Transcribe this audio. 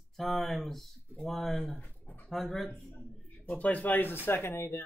Times 100th. What place value is the second 8 in?